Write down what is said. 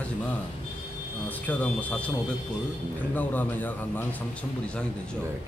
하지만 스퀘어당 뭐 4,500불, 평당으로 하면 약 한 13,000불 이상이 되죠. 네.